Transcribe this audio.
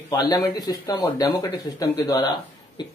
Parliamentary system और democratic system के द्वारा एक।